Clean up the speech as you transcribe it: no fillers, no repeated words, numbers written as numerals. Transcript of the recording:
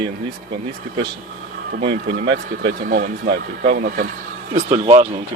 Англійський, по-англійськи пише, по-моєму, по-німецьки, третя мова, не знаю, яка вона там, не столь важно. Ну,